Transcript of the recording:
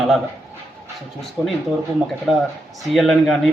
అలాగా. సో చూసుకొని ఇంతవరకు మాకు ఎక్కడ సిఎల్ అని కానీ.